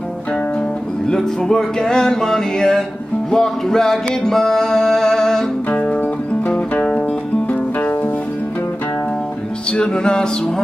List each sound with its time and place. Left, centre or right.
1.0 s music: centre
6.8 s music: centre
9.7 s music: centre